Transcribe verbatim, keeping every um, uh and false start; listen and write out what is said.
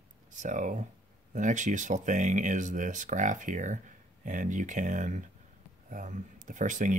So the next useful thing is this graph here, and you can, um, the first thing